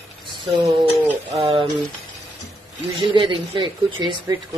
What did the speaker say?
So యూజువల్గా ఇది ఇంట్లో ఎక్కువ చేసి పెట్టుకుంటాను.